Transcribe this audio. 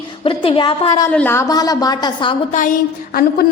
వృత్తి వ్యాపారాలు లాభాల బాట సాగుతాయి. అనుకున్న